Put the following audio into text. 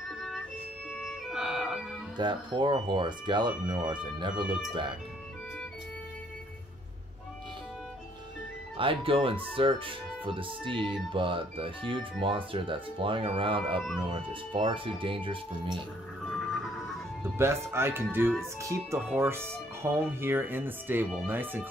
That poor horse galloped north and never looked back. I'd go and search for the steed, but the huge monster that's flying around up north is far too dangerous for me. The best I can do is keep the horse home here in the stable, nice and